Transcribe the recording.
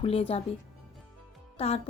ফুলে যাবে। তারপর।